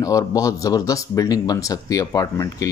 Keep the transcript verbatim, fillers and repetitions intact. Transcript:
और बहुत ज़बरदस्त बिल्डिंग बन सकती है अपार्टमेंट के लिए।